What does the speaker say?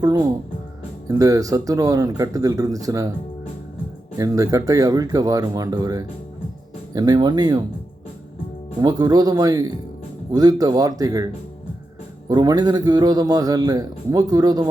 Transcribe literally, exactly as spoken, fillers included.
இந்த சத்துருவானன் கட்டுதல் இருந்துச்சுன்னா இந்த கட்டை அவிழ்க்க வாரும் ஆண்டவரே, என்னை மன்னியும். உமக்கு விரோதமாய் உதிர்த்த வார்த்தைகள் ஒரு மனிதனுக்கு விரோதமாக அல்ல, உமக்கு விரோதமாக.